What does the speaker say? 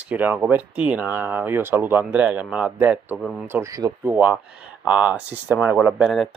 Scrivere una copertina. Io saluto Andrea che me l'ha detto, non sono riuscito più a sistemare quella benedetta.